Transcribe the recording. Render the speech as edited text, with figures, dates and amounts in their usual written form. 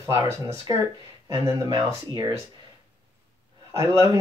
Flowers in the skirt, and then the mouse ears. I love